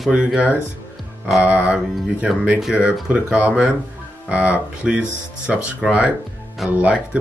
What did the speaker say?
For you guys. You can put a comment. Please subscribe and like the